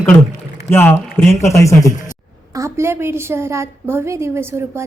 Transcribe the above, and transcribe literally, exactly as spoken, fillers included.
कडून या प्रियंका ताईसाठी. आपल्या बीड शहरात भव्य दिव्य स्वरूपात.